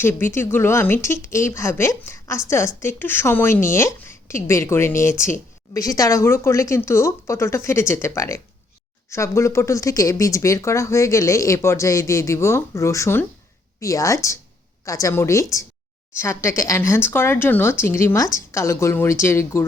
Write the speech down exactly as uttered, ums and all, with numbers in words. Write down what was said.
সেই বিচিগুলো আমি ঠিক এইভাবে আস্তে আস্তে একটু সময় নিয়ে ঠিক বের করে নিয়েছি। বেশি তাড়াহুড়ো করলে কিন্তু পটলটা ফেটে যেতে পারে। সবগুলো পটল থেকে বীজ বের করা হয়ে গেলে এ পর্যায়ে দিয়ে দিব রসুন, পেঁয়াজ, কাঁচামরিচ। স্বাদটাকে এনহ্যান্স করার জন্য চিংড়ি মাছ, কালো গোলমরিচের গুঁড়ো।